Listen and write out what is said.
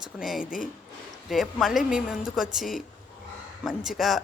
ఇది. రేపు మళ్ళీ మీ ముందుకు వచ్చి మంచిగా.